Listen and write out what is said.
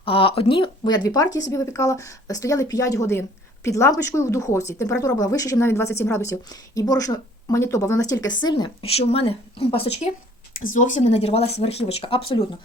А одні, бо я дві партії собі випікала, стояли 5 годин під лампочкою в духовці. Температура була вища, ніж навіть 27 градусів. І борошно Манітоба, воно настільки сильне, що в мене пасочки зовсім не надірвалася верхівочка. Абсолютно.